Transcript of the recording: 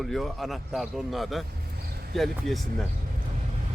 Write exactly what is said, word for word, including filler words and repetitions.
Oluyor. Anahtar da onlar da gelip yesinler.